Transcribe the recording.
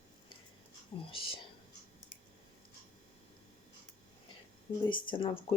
Ось. Листя навколо.